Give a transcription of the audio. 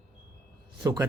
Sugat.